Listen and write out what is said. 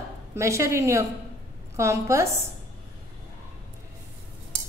Measure in your compass.